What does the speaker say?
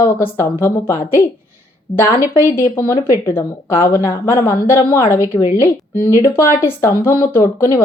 ఒక స్తంభము పాతి దానిపై దీపమును పెట్టుదము. కావున మనమందరము అడవికి వెళ్ళి నిడుపాటి స్తంభము తోడ్కుని.